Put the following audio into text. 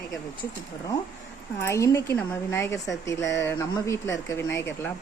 விநாயகர் வச்சு கும்பிட்றோம். இன்றைக்கி நம்ம விநாயகர் சதுர்த்தியில் நம்ம வீட்டில் இருக்க விநாயகர்லாம்.